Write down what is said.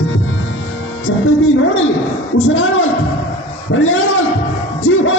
ಸತ್ತೈತಿ ನೋಡಲಿ, ಉಸಿರಾಡುವಲ್ತು, ಹೊಳ್ಳ್ಯಾಡುವಲ್ತು, ಜೀವ.